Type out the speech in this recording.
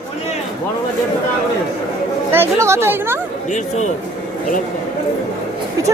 তা এগুলো কত? এগুলো 150। পিছনে।